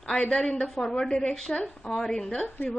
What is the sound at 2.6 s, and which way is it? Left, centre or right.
Speech, left.